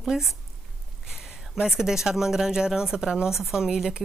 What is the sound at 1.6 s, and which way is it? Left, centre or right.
Speech, centre.